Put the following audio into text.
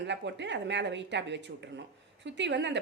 நல்லா போட்டு அதை மேலே வெயிட்டாக அப்படி வச்சு விட்டுறணும். சுற்றி வந்து அந்த